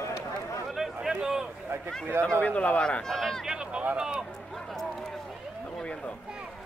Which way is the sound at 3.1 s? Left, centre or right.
Centre.